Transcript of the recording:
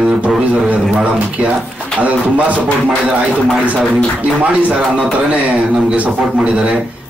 ಪ್ರೊಡ್ಯೂಸರ್ಗೆ ಅದು ಬಹಳ ಮುಖ್ಯ. ಅದ್ರಲ್ಲಿ ತುಂಬಾ ಸಪೋರ್ಟ್ ಮಾಡಿದ್ದಾರೆ. ಆಯ್ತು ಮಾಡಿ ಸರ್, ನೀವು ಮಾಡಿ ಸರ್ ಅನ್ನೋ ಥರನೇ ನಮಗೆ ಸಪೋರ್ಟ್ ಮಾಡಿದ್ದಾರೆ.